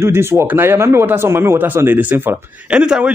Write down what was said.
Do this work. Na your mami water song, mami water song they sing for am. Anytime wey.